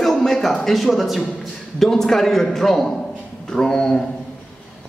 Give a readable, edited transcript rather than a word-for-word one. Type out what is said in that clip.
Filmmaker, ensure that you don't carry your drone.